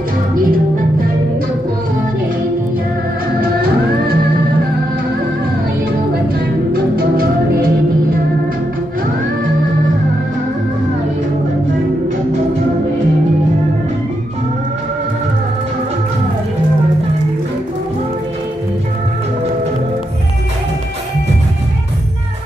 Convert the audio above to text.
இருவர் கண்ணுக்கும் ஒரே நிலா, இருவர் கண்ணுக்கும் ஒரே நிலா, இருவர் கண்ணுக்கும் ஒரே நிலா, இருவர் கண்ணுக்கும் ஒரே நிலா.